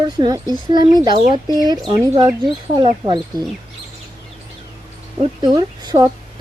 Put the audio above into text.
প্রশ্ন, ইসলামী দাওয়াতের অনিবার্য ফলাফল কি? উত্তর, সত্য।